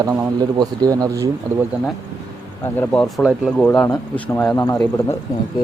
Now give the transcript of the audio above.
കാരണം നല്ലൊരു പോസിറ്റീവ് എനർജിയും അതുപോലെ തന്നെ ഭയങ്കര പവർഫുൾ ആയിട്ടുള്ള ഗോഡാണ് വിഷ്ണുമായ എന്നാണ് അറിയപ്പെടുന്നത്. നിങ്ങൾക്ക്.